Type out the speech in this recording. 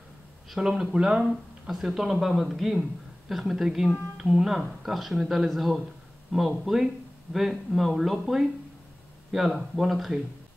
שלום לכולם, הסרטון הבא מדגים איך מתייגים תמונה כך שנדע לזהות מהו פרי ומהו לא פרי. יאללה, בואו נתחיל.